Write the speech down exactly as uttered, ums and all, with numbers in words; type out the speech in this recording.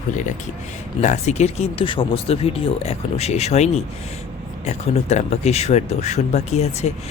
বলে রাখি, নাসিকের কিন্তু সমস্ত ভিডিও এখনও শেষ হয়নি, এখনও ত্র্যম্বকেশ্বর দর্শন বাকি আছে।